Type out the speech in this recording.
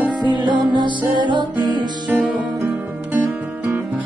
Οφείλω να σε ρωτήσω.